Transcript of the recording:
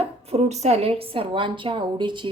Fruit salad सर्वांच्या आवडीची.